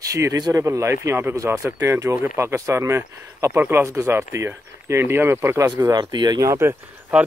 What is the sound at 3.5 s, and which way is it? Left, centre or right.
Speech, right.